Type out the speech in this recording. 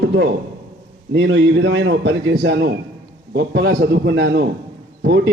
నేను ఈ విధమైన పని చేశాను, గొప్పగా చదువుకున్నాను, పోటీ.